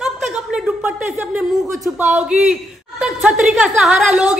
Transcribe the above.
कब तक अपने दुपट्टे से अपने मुंह को छुपाओगी? कब तक छतरी का सहारा लोगी?